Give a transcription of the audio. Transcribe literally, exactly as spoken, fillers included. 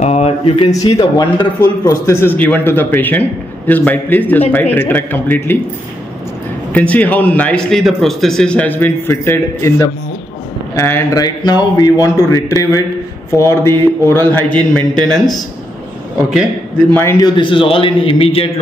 Uh, you can see the wonderful prosthesis given to the patient. Just bite please, just bite, retract completely. You can see how nicely the prosthesis has been fitted in the mouth, and right now we want to retrieve it for the oral hygiene maintenance. Okay, mind you, this is all in immediate.